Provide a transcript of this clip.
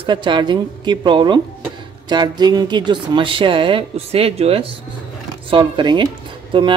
इसका चार्जिंग की problem, charging की जो समस्या है उसे जो है सॉल्व करेंगे। तो मैं